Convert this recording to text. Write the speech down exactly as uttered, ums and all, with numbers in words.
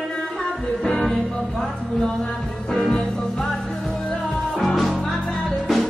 I have lived in it for far too long. I've lived in it for far too long. My palace.